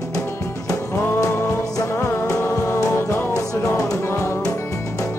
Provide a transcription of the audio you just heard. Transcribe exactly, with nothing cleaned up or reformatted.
Je prends sa main, on danse dans le noir.